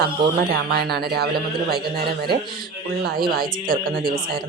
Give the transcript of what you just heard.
സമ്പൂർണ്ണ രാമായണമാണ്. രാവിലെ മുതൽ വൈകുന്നേരം വരെ ഫുള്ളായി വായിച്ച് തീർക്കുന്ന ദിവസമായിരുന്നു.